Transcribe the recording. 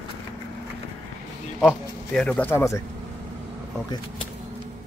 Oh, iya 12 A Mas ya. Oke.